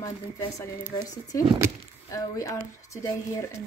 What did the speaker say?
Bin Faisal University. We are today here in